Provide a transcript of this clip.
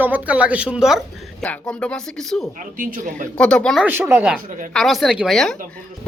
চমৎকার লাগে, সুন্দর। কম টম আছে কিছু? আরো 300 কম ভাই। কত? 1500 টাকা। আরো আছে নাকি ভাইয়া?